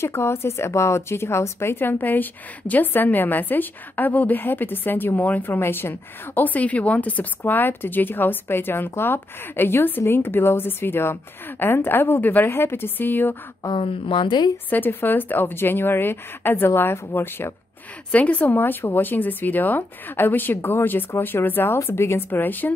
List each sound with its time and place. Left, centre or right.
0.0 s speech: left
6.5 s speech: left
12.4 s speech: left
13.6 s speech: left
14.7 s speech: left
18.1 s speech: left
18.6 s speech: left
21.7 s a woman's voice: left
22.3 s speech: left